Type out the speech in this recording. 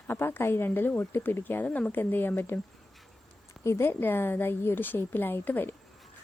അപ്പോൾ കൈ രണ്ടിലും ഒട്ടിപ്പിടിക്കാതെ നമുക്ക് എന്ത് ചെയ്യാൻ പറ്റും, ഇത് ഈ ഒരു ഷേപ്പിലായിട്ട് വരും.